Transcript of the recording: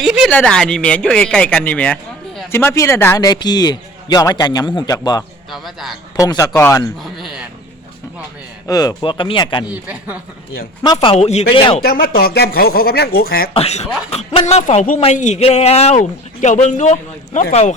อีพี่ระดานี่แหม่อยู่ใกล้ๆกันนี่แหม่สิมาพี่ระดาได้พี่ย่อมาจากหยังมึงหูจักบ่ ต่อมาจาก พงศกร บ่แมนบ่แมน เออพวกกับเมียกัน อีไป อิหยัง มาเฝ้าอีกแล้ว เป็นหยังจะมาตอกย้ำเขาเขากำลังอกหัก มันมาเฝ้าผู้ใหม่อีกแล้ว เจ้าเบิ่งดูมาเฝ้า